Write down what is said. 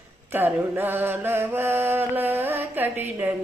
కరుణాలవాల కఠిన.